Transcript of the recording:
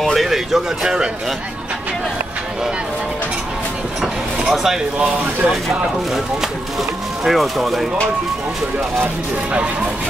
助理嚟咗嘅 Karen 啊，啊犀利喎，即係呢個助理。開始講句啦嘛，之前係。